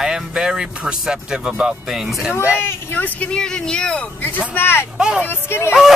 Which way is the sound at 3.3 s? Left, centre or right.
Centre.